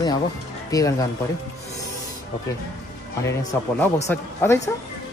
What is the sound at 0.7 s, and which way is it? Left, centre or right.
Speech, centre.